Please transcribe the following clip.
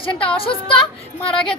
পেশেন্টটা অসুস্থ, মারা গেছে।